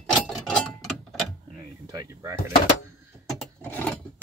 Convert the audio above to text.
And now you can take your bracket out.